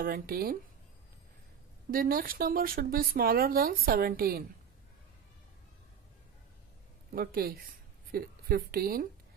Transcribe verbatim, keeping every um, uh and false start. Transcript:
Seventeen. The next number should be smaller than seventeen. Okay, fifteen.